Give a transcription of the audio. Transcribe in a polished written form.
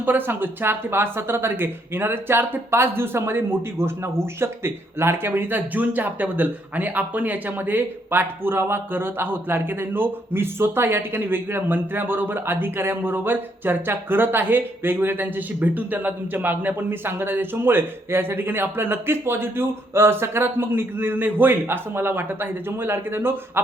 परत सांगतो, 4 ते 5, 17 तारखे येणाऱ्या 4 ते 5 दिवसामध्ये मोठी घोषणा होऊ शकते लाडक्या बहिणीचा जूनच्या हप्त्याबद्दल. आणि आपण याच्यामध्ये पाठपुरावा करत आहोत. लाडक्या ताईंनो, मी स्वतः या ठिकाणी वेगवेगळ्या मंत्र्यांबरोबर, अधिकाऱ्यांबरोबर चर्चा करत आहे. वेगवेगळ्या त्यांच्याशी भेटून त्यांना तुमच्या मागण्या पण मी सांगत आहे. त्याच्यामुळे या ठिकाणी आपला नक्कीच पॉझिटिव्ह, सकारात्मक निर्णय होईल असं मला वाटत आहे. त्याच्यामुळे लाडक्या ताईंनो.